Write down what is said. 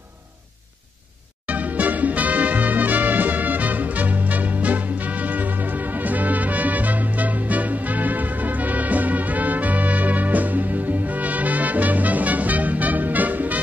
(no speech)